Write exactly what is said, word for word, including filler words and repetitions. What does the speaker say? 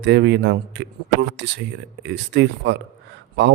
தேவையை நான் பூர்த்தி செய்கிறேன். இஸ்திக்ஃபார். பாவ.